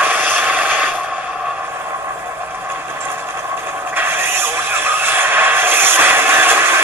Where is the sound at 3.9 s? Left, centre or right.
Right.